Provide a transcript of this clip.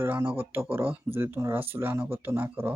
আনুগত্য করো, যদি তোমরা রাসূলের আনুগত্য না করো।